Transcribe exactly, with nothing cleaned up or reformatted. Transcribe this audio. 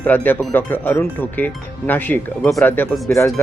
प्राध्यापक डॉक्टर अरुण ठोके, नाशिक व प्राध्यापक बिराजदार.